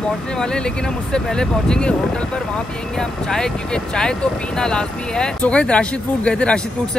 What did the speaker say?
पहुंचने वाले हैं, लेकिन हम उससे पहले पहुंचेंगे होटल पर, वहां पियेंगे हम चाय, क्योंकि चाय तो पीना लाजमी है। तो गाइस राशिद फूड गए थे, राशिद फूड से।